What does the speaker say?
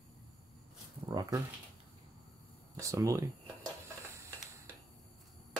Rocker assembly.